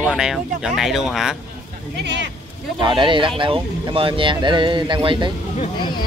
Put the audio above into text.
Ở đây không? Chọn này luôn hả? Rồi để đi, đang uống. Cảm ơn em nha, để đi đang quay tí.